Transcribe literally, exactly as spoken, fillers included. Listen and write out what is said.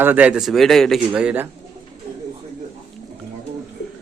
আচ্ছা দেখাইতেছি ভাই। এটা এটা কি ভাই? এটা?